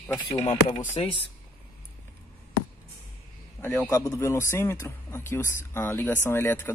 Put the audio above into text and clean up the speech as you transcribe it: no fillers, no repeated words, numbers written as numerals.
Para filmar para vocês. Ali é o cabo do velocímetro, aqui a ligação elétrica.